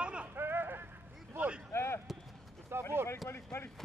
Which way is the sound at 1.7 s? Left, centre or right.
Left.